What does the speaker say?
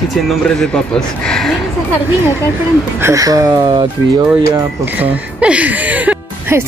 Tiene nombres de papas. Mira ese jardín acá al frente. Papa criolla, papa.